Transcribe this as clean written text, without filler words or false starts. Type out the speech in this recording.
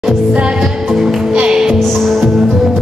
7, 8.